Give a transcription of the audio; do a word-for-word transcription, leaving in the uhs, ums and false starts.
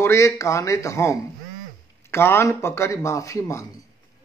रोड़े कानैत हम कान पकड़ि माफी मांगी।